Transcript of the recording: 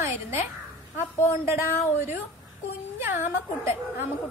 ആയിരുന്നേ. അപ്പോ ഉണ്ടടാ ഒരു കുഞ്ഞാമക്കുട്ടൻ.